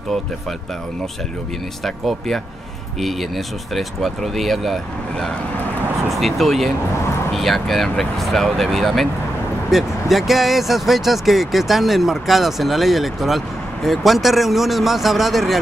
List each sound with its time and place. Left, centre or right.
1.9 s speech: centre
6.0 s speech: centre